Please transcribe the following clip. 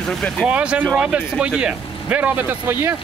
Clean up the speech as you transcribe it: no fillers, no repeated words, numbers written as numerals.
Кожен робить своє. Ви робите своє.